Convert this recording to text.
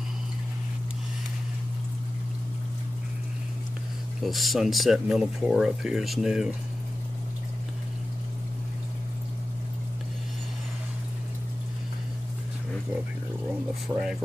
Little sunset millepora up here is new. So we go up here, we're on the frag